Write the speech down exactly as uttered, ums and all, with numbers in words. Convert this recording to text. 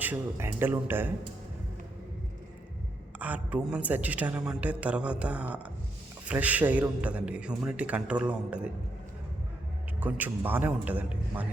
ఎండలు ఉంటాయి. ఆ two months adjust అయినామంటే తర్వాత ఫ్రెష్ ఎయిర్ ఉంటుందండి, హ్యూమిడిటీ కంట్రోల్లో ఉంటుంది, కొంచెం బాగానే ఉంటుందండి. మన.